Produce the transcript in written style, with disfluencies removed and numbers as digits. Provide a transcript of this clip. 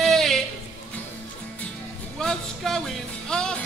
What's going on?